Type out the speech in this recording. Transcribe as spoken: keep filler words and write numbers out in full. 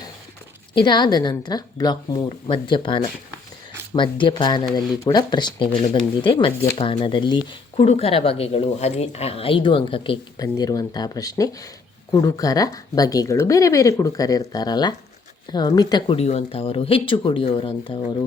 ಇದಾದ ನಂತರ ಬ್ಲಾಕ್ ಮೂರು, ಮದ್ಯಪಾನ. ಮದ್ಯಪಾನದಲ್ಲಿ ಕೂಡ ಪ್ರಶ್ನೆಗಳು ಬಂದಿದೆ. ಮದ್ಯಪಾನದಲ್ಲಿ ಕುಡುಕರ ಬಗೆಗಳು ಹದಿ ಐದು ಅಂಕಕ್ಕೆ ಬಂದಿರುವಂತಹ ಪ್ರಶ್ನೆ. ಕುಡುಕರ ಬಗೆಗಳು, ಬೇರೆ ಬೇರೆ ಕುಡುಕರಿರ್ತಾರಲ್ಲ, ಮಿತ ಕುಡಿಯುವಂಥವರು, ಹೆಚ್ಚು ಕುಡಿಯುವವರು ಅಂಥವರು.